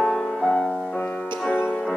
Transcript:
(no speech)